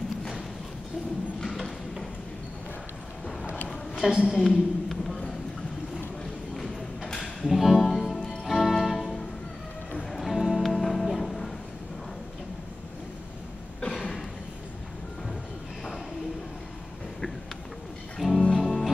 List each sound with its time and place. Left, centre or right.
1.4 s a sound: centre
3.9 s a woman's voice: centre
4.3 s a sound: centre
6.5 s a sound: centre
7.4 s music: centre
8.5 s music: centre
10.2 s music: centre
18.2 s music: centre
18.6 s music: centre